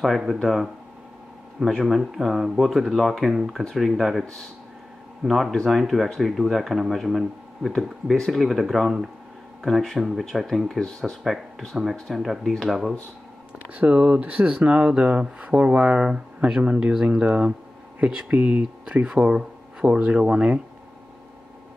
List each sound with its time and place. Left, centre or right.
0.0 s speech: centre
1.9 s speech: centre
5.2 s speech: centre
13.7 s speech: right
19.0 s speech: centre